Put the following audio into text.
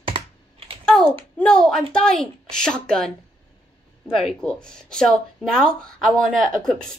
Oh, no, I'm dying. Shotgun. Very cool. So now I want to equip